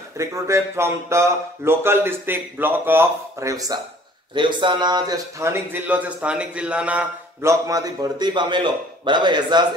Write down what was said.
Recruited from the local district block of Revsa. રેવસાના જે સ્થાનિક જિલ્લો છે, સ્થાનિક જિલ્લાના બ્લોકમાંથી ભરતી પામેલો, બરાબર, એઝાઝ.